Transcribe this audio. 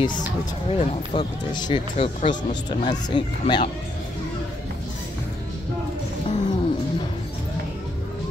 Which I really don't fuck with this shit till Christmas, till my sink come out.